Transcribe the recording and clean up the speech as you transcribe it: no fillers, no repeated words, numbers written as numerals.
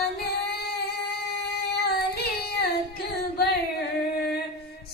Ali Akbar.